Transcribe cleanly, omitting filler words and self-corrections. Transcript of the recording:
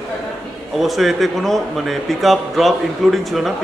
অবশ্য এতে কোনো মানে pick up drop including ছিল না।